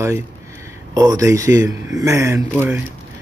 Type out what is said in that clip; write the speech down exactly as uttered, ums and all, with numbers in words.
Oh, they say, man, boy.